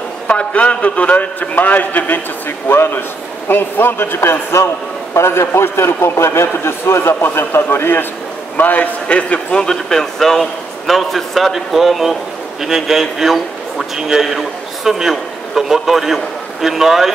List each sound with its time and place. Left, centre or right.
0.3 s a man's voice: left
2.7 s a man's voice: left
7.2 s a man's voice: left
8.5 s a man's voice: left
9.0 s a man's voice: left
9.6 s a man's voice: centre